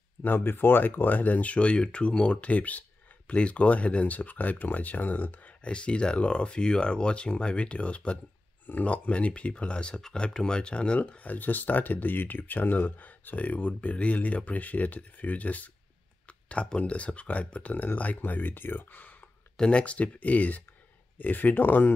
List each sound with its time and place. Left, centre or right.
0.2 s speech: left
2.5 s speech: left
5.6 s speech: left
11.2 s speech: left
16.3 s a sound: left
16.6 s speech: left
19.5 s speech: left